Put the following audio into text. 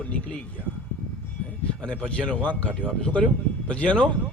નીકળી ગયા અને ભજીયાનો વાંક કાઢ્યો. આપણે શું કર્યો? ભજીયાનો.